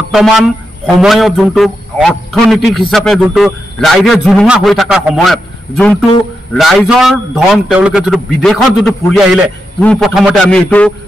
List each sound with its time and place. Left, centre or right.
0.1 s a man's voice: centre